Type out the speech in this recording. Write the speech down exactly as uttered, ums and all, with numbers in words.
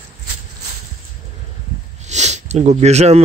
Go bierzemy.